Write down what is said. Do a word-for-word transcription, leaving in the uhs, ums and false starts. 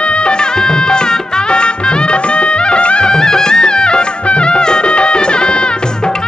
(no speech)